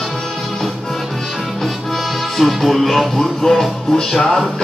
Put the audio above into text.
सुपुल्लो भुरगो हुशार.